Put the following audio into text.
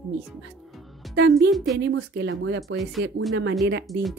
mismas. También tenemos que la moda puede ser una manera de